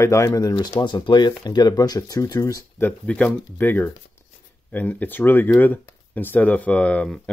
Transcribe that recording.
Diamond in response and play it and get a bunch of 2/2s that become bigger. And it's really good instead of